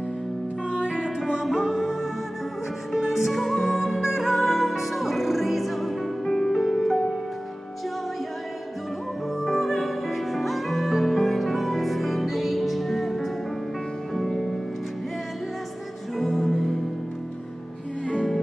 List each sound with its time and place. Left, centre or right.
0.7 s music: right
0.9 s music: centre
3.4 s music: centre
3.7 s music: centre
9.4 s music: centre
16.2 s music: centre